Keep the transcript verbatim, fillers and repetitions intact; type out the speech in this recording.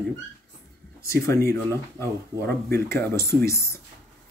Sifaniɗo lam awa wa rabbil kaaba Suisse.